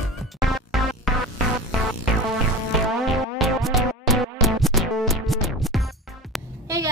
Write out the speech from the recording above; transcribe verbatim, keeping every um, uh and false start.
Hey